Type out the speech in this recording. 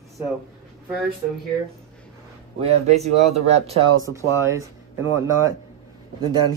So first over here, we have basically all the reptile supplies and whatnot. Then down